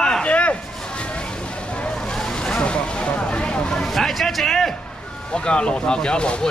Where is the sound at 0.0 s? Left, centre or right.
Centre.